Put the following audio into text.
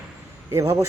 এভাবে।